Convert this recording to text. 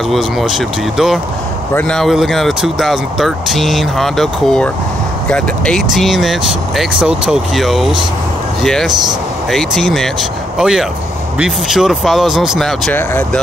Wilsmore ship to your door. Right now we're looking at a 2013 Honda Accord. Got the 18-inch XO Tokyos. Yes, 18-inch. Oh yeah, be sure to follow us on Snapchat at the